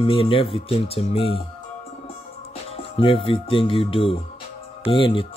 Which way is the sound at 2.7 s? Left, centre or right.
Left.